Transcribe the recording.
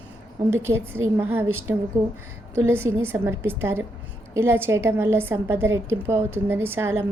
అందుకే శ్రీ మహావిష్ణువుకు తులసిని సమర్పిస్తారు. ఇలా చేయటం వల్ల సంపద రెట్టింపు అవుతుందని చాలా.